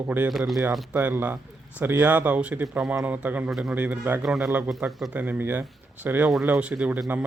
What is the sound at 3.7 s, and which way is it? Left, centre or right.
Speech, right.